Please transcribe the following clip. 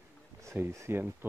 600.